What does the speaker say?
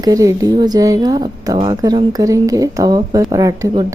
के रेडी हो जाएगा। अब तवा गरम करेंगे। तवा पर पराठे को।